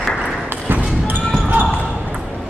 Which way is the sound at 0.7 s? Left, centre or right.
Right.